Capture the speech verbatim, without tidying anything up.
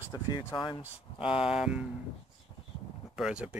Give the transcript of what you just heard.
A few times. Um, the birds have been.